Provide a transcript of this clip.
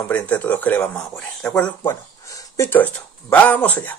Nombre entre todos que le vamos a poner, ¿de acuerdo? Bueno, visto esto, vamos allá.